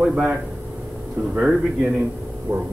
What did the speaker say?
Way back to the very beginning where.